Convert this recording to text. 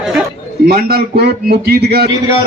Mandal cope ముకీద్ గారు.